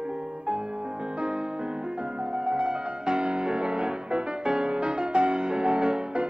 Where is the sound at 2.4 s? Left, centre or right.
Right.